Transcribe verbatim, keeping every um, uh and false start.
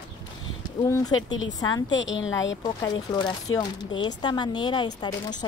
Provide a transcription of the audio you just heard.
un fertilizante en la época de floración. De esta manera estaremos